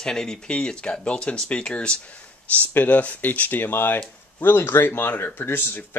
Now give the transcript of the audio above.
1080p. It's got built-in speakers, SPDIF, HDMI. Really great monitor. It produces a